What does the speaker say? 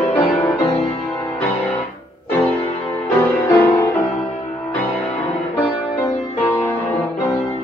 (no speech)